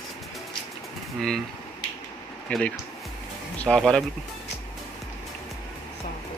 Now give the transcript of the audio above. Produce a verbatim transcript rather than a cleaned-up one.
हम्म ये देख, साफ आ रहा है बिल्कुल।